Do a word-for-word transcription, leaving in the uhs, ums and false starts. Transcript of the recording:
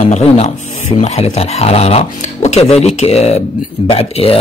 مرينا في مرحلة الحرارة، وكذلك بعد.